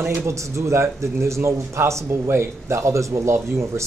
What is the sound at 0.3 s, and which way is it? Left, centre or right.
Speech, right.